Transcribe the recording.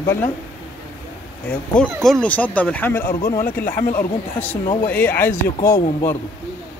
بالنا كله صدى بالحامل ارجون، ولكن لحام الارجون تحس ان هو إيه، عايز يقاوم برضه.